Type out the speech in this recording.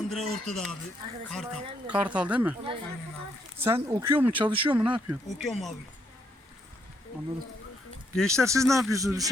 Ortada abi. Kartal. Kartal değil mi? Aynen abi. Sen okuyor mu, çalışıyor mu, ne yapıyorsun? Okuyorum abi. Anladım. Gençler siz ne yapıyorsunuz?